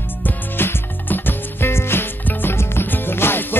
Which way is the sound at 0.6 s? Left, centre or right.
Left.